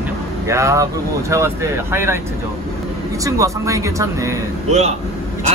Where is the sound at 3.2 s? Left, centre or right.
Centre.